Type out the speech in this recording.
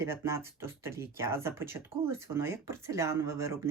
19 століття, а започатковувалось воно як порцелянове виробництво.